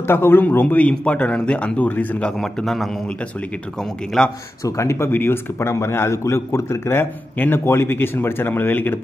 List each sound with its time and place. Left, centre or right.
0.0 s speech: left
2.3 s a man's voice: centre
4.2 s a man's voice: centre
4.6 s a man's voice: left